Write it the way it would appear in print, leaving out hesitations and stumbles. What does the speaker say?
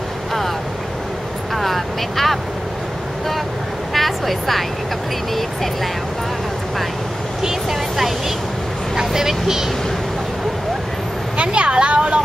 Makeup เพื่อหน้าสวยใสกับ Clinique เสร็จแล้วก็เราจะไปที่เซเว่นไซลิงกับเซเว่นที งั้นเดี๋ยวเราลง